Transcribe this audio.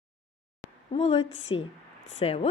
Молодці! Це